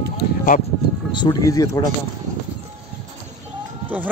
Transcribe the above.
आप शूट कीजिए थोड़ा सा। तो।